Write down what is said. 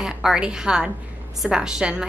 I already had Sebastian, my